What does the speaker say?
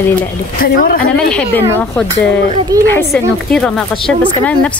لي. أنا ماني حابة انه اخذ، أحس انه كثير ما غشيت، بس كمان نفس.